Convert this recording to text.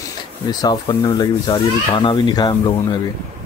ये साफ़ करने में लगी बेचारी, अभी खाना भी नहीं खाया हम लोगों ने अभी।